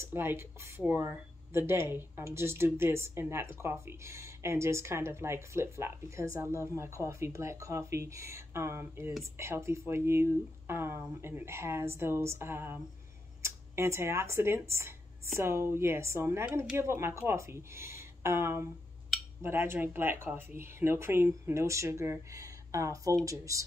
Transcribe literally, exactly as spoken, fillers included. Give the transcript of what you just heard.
Like for the day, um, just do this and not the coffee, and just kind of like flip-flop, because I love my coffee. Black coffee um, is healthy for you, um, and it has those um, antioxidants. So yeah, so I'm not gonna give up my coffee, um, but I drink black coffee, no cream, no sugar, uh, Folgers.